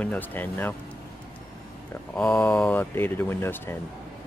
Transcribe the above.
Windows 10 now. They're all updated to Windows 10.